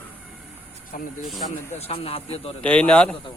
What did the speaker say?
সামনে দিকে, সামনে সামনে হাত দিয়ে ধরেন। ট্রেনার।